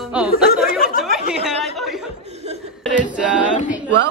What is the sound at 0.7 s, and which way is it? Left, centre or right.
Speech, left.